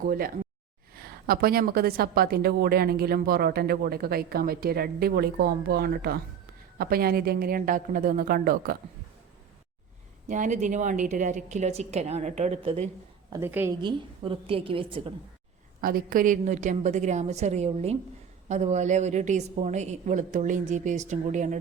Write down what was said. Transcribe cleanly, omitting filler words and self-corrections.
അപ്പോൾ നമുക്കത് ചപ്പാത്തിന്റെ കൂടെയാണെങ്കിലും പൊറോട്ടന്റെ കൂടെയൊക്കെ കഴിക്കാൻ പറ്റിയ ഒരു അടിപൊളി കോംബോ ആണ് കേട്ടോ. അപ്പോൾ ഞാനിതെങ്ങനെയാണ് ഉണ്ടാക്കണതെന്ന് കണ്ടുനോക്കാം. ഞാനിതിന് വേണ്ടിയിട്ടൊരു 1/2 കിലോ ചിക്കനാണ് കേട്ടോ എടുത്തത്. അത് കഴുകി വൃത്തിയാക്കി വെച്ചിക്കണം. അതിക്കൊരു 250 ഗ്രാം ചെറിയ ഉള്ളിയും അതുപോലെ ഒരു ടീസ്പൂണ് വെളുത്തുള്ളി ഇഞ്ചി പേസ്റ്റും കൂടിയാണ്.